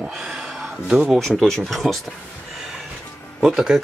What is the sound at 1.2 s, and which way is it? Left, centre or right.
Speech, centre.